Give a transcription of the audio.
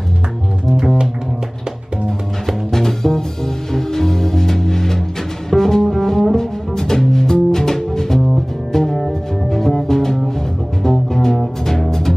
(no speech)